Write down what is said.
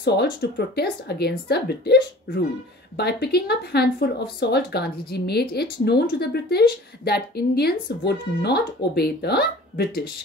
Salt to protest against the British rule. By picking up handful of salt, Gandhiji made it known to the British that Indians would not obey the British.